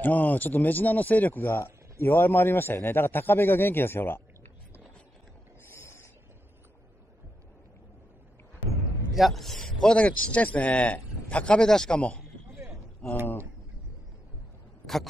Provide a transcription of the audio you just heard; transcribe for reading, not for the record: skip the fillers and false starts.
うん、ちょっとメジナの勢力が弱まりましたよね。だから高部が元気ですよ、ほら。いや、これだけちっちゃいですね。高部だしかも。うん。格